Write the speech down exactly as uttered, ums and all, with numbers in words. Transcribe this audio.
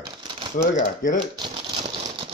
Ferger, get it?